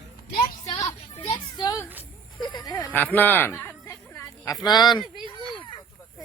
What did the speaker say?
দেখছো দেখছো। Afnan, Afnan.